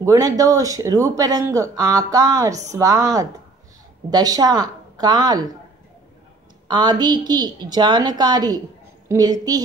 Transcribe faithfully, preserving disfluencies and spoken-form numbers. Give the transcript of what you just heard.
गुण दोष, रूप रंग, आकार, स्वाद, दशा, काल आदि की जानकारी मिलती।